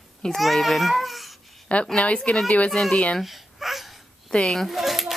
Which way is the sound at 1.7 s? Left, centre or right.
Left.